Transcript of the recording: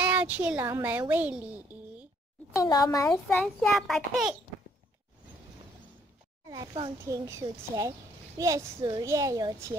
要去龙门喂鲤鱼，龙门山下摆配。来凤亭数钱，越数越有钱。